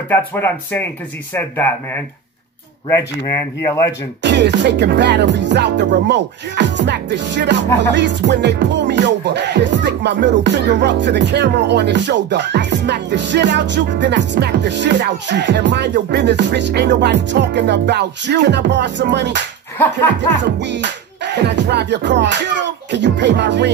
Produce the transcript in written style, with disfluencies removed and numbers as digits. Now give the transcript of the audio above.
But that's what I'm saying, because he said that, man. Reggie, man, he a legend. Kids taking batteries out the remote. I smack the shit out police when they pull me over. They stick my middle finger up to the camera on the shoulder. I smack the shit out you, then I smack the shit out you. And mind your business, bitch, ain't nobody talking about you. Can I borrow some money? Can I get some weed? Can I drive your car? Can you pay my rent?